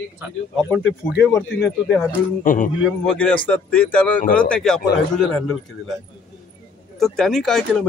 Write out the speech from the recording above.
आपण ते फुगे वरती नेतो, ते हायड्रोजन, हिलियम वगैरे असतात, ते त्यांना कळत नाही की आपण हायड्रोजन हँडल केलेलं आहे. तर त्यांनी काय केलं?